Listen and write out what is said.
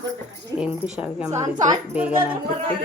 ಎಂದು ಶಾವಿಗೆ ಮಾಡಿದರೆ ಬೇಗನೆ ಆಗ್ತಿತ್ತು.